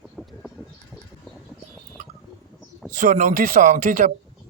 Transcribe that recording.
ส่วนองค์ที่สองที่จะ